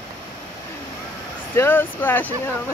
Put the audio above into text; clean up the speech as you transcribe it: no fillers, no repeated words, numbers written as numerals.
Still splashing him.